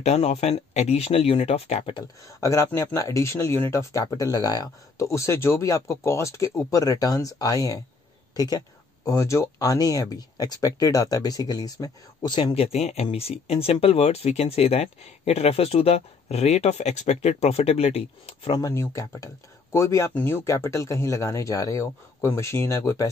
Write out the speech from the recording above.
Return of an additional unit of capital. अगर आपने अपना additional unit of capital लगाया तो उससे जो भी आपको कॉस्ट के ऊपर रिटर्न्स आए हैं, ठीक है, जो आने हैं अभी एक्सपेक्टेड आता है बेसिकली इसमें, उसे हम कहते हैं MEC। In simple words we can say that it refers to the rate of expected profitability from a new capital. कोई भी आप न्यू कैपिटल कहीं लगाने जा रहे हो, कोई मशीन है, कोई पैसा।